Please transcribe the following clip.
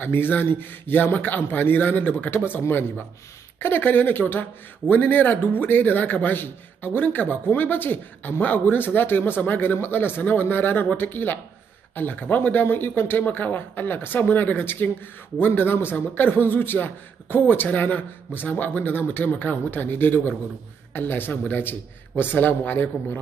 A mizani ya maka amfani ranar da baka taɓa tsammani ba. Kada ka rena kyauta. Wani ₦1,000 da zaka bashi a gurinka ba komai bace, amma a gurinsa za ta yi masa maganin matsalarsa na wannan ranar wataƙila. Allah ka ba mu daman ikon taimakawa. Allah ka sa muna daga cikin wanda za mu samu ƙarfin zuciya kowace rana mu samu abin da za mu taimaka wa mutane daidai gwargwado. Allah ya sa mu dace. Wassalamu alaikum.